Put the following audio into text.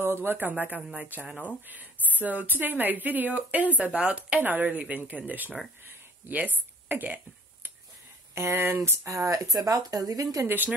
Welcome back on my channel. So today my video is about another leave-in conditioner. Yes, again. And it's about a leave-in conditioner.